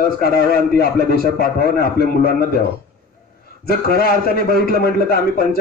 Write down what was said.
लस काढावं आणि ती आपल्या देशात पाठवावं आणि आपल्या मुलांना द्यावं. जर खऱ्या अर्थाने बघितलं म्हटलं तर आम्ही.